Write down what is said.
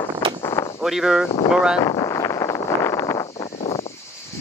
Oliver Moran.